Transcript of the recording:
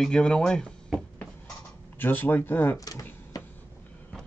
Given away. Just like that.